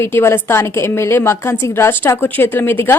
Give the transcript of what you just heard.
ఇటీవల స్థానిక ఎమ్మెల్యే మక్కాన్ సింగ్ రాజ్ ఠాకూర్ చేతుల మీదుగా